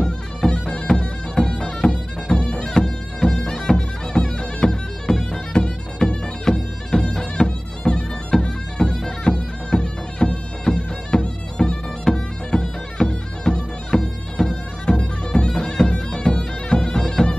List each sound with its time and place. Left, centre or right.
0.5 s music: left
5.5 s bagpipes: left
8.4 s music: left
15.0 s bagpipes: left